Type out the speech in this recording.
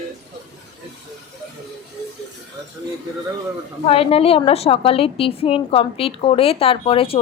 Finally আমরা সকালে tiffin complete করে তারপরে।